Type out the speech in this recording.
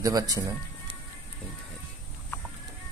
পাচ্ছি না।